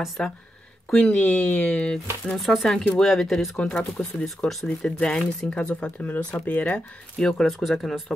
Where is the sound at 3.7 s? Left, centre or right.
Left.